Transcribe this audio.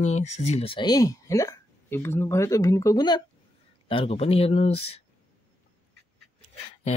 सजिलो छ है, हैन? यो बुझ्नुभयो त भिन्नको गुणन। अर्को पनि हेर्नुहोस्।